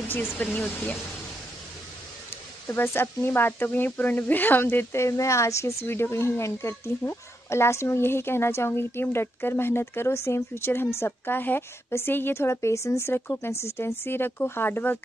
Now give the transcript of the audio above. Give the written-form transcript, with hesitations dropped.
चीज़ पर नहीं होती है। तो बस अपनी बातों को यहीं पूर्ण विराम देते हुए मैं आज के इस वीडियो को यहीं एंड करती हूँ। और लास्ट में यही कहना चाहूँगी कि टीम डट कर मेहनत करो, सेम फ्यूचर हम सबका है। बस यही है, थोड़ा पेशेंस रखो, कंसिस्टेंसी रखो, हार्ड वर्क।